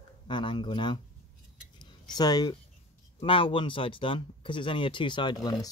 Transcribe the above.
An angle now. So now one side's done, because it's only a two-sided one, this